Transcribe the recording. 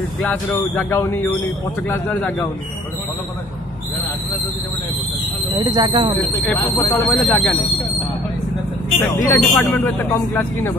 କ୍ଲାସ୍ର ଜାଗା ହଉନି, ଇଏ ହଉନି, ପଛ କ୍ଲାସ୍ ଦ୍ୱାରା ଜାଗା ହଉନି। ଏଇଠି ଜାଗା ହଉନି। ଏ ତଳେ ବହିଲେ ଜାଗା ନାହିଁ। ଦିଟା ଡିପାର୍ଟମେଣ୍ଟ ଏତେ କମ୍ କ୍ଲାସ୍ କି ନେବ?